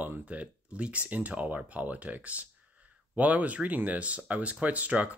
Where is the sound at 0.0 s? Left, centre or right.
Right.